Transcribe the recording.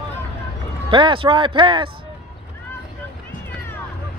Pass, right, pass.